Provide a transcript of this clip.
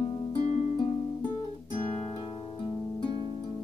(no speech)